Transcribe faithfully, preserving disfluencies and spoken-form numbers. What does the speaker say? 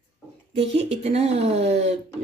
देखिए इतना।